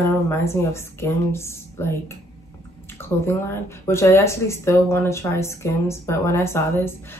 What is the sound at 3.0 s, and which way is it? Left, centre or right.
A woman's voice, centre.